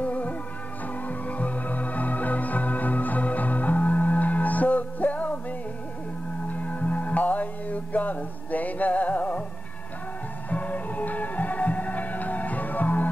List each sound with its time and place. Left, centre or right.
0.0 s music: left
6.4 s music: left
10.5 s music: left